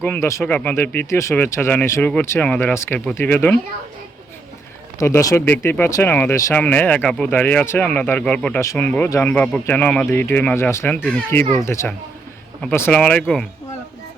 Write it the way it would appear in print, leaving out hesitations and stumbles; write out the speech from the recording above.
দর্শক, আপনাদের প্রীতি ও শুভেচ্ছা জানিয়ে শুরু করছি আমাদের আজকের প্রতিবেদন। তো দর্শক, দেখতেই পাচ্ছেন আমাদের সামনে এক আপু দাঁড়িয়ে আছে। আমরা তার গল্পটা শুনবো, জানবো আপু কেন আমাদের ইউটিউবের মাঝে আসলেন, তিনি কি বলতে চান। আপু, আসসালামু আলাইকুম।